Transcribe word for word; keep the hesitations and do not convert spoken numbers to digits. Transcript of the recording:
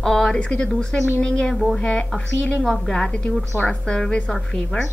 और इसके जो दूसरे मीनिंग है वो है a feeling of gratitude for a service or favour।